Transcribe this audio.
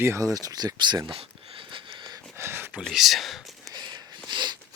Бігали тут як псину в полісі.